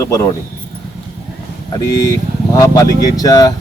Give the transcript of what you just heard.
पर्वणी आणि महापालिकेच्या.